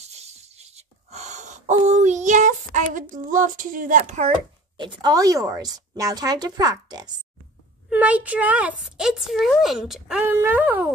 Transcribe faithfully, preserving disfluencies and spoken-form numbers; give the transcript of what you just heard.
Oh, yes, I would love to do that part. It's all yours. Now time to practice. My dress, it's ruined. Oh, no.